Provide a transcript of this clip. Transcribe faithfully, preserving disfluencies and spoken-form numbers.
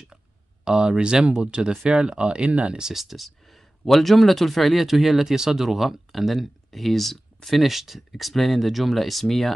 are resembled to the fi'l are inna and its sisters. والجملة الفعلية هي التي صدرها, and then he's finished explaining the jumla ismiya.